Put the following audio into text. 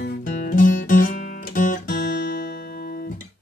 (no speech)